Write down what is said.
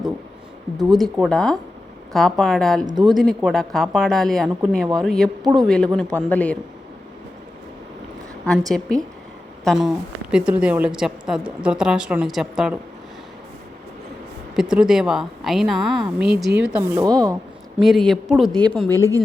దూది కూడా కాపాడాలి, దూదిని కూడా కాపాడాలి అనుకునేవారు ఎప్పుడూ వెలుగుని పొందలేరు అని చెప్పి తను పితృదేవులకి చెప్తా, ధృతరాష్ట్రునికి చెప్తాడు. పితృదేవ, అయినా మీ జీవితంలో మీరు ఎప్పుడు దీపం.